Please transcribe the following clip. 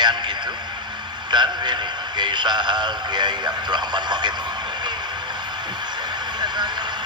Gitu. Dan ini Kiai Sahal, Kiai Abdurrahman Wahid.